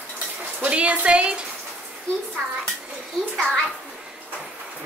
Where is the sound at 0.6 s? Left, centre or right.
Right.